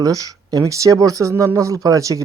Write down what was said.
MEXC borsasından nasıl para çekilir?